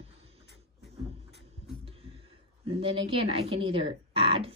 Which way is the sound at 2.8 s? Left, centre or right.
Right.